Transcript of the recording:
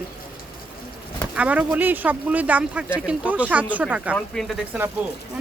আবারও বলি, সবগুলোই দাম থাকছে কিন্তু 700 টাকা। ফ্রন্ট প্রিন্টটা দেখছেন আপু?